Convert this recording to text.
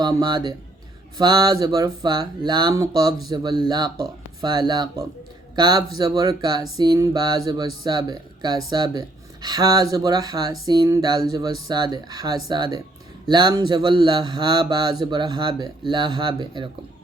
মাদে, ফা জবর ফা, লাম কফ জবর লাক, ফালাক, কাফ জবর কা, সিন বা জবর সাবে, কাসাবে, হা জবর হা, সিন দাল জবর সাদে, হাসাদে, লাম জবর লা, হা বা জবর হাবে, লা হাবে, এরকম।